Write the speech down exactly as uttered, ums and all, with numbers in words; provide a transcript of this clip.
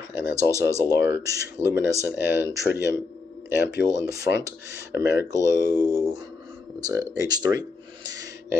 And it also has a large luminescent and tritium ampule in the front, Ameriglo, what's it, H three.